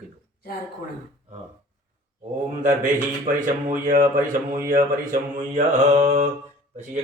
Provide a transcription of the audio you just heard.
ચાર ખૂણા. હા. ઓમ દર્ભેહિ પરિસમૂય પરિસમૂય પરિસમૂય. પછી.